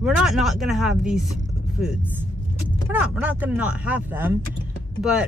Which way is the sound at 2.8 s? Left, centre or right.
Centre.